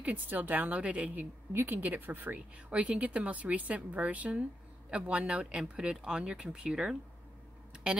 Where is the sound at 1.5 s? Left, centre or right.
Right.